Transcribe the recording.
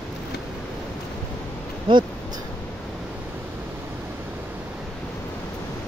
Hut.